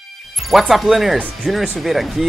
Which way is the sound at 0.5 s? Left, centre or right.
Centre.